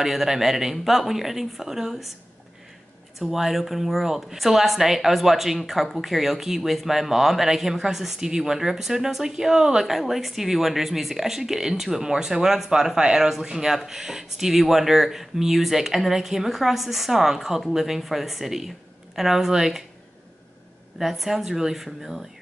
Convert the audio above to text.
Audio that I'm editing, but when you're editing photos, it's a wide open world. So last night I was watching Carpool Karaoke with my mom, and I came across a Stevie Wonder episode, and I was like, yo, like I like Stevie Wonder's music. I should get into it more. So I went on Spotify and I was looking up Stevie Wonder music, and then I came across this song called Living for the City. And I was like, that sounds really familiar.